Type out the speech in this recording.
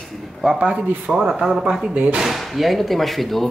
A parte de fora tá na parte de dentro. E aí não tem mais fedor.